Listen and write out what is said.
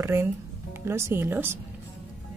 Corren los hilos.